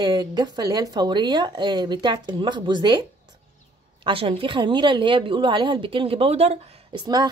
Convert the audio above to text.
الجافه اللي هي الفورية بتاعه المخبوزات، عشان في خميره اللي هي بيقولوا عليها ال baking powder اسمها.